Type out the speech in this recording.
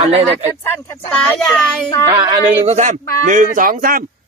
เลย แคปชั่นแคปชั่น ตาใหญ่ หนึ่ง สอง สาม หนึ่ง สอง สาม